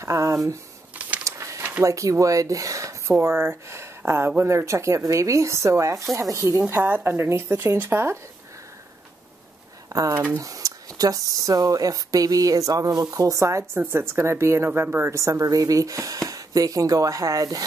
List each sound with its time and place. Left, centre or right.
0.0 s speech: right
0.9 s a sound: right
1.2 s a sound: right
1.8 s speech: right
6.7 s speech: right
9.8 s a sound: right
10.3 s speech: right
13.7 s speech: right
14.7 s speech: right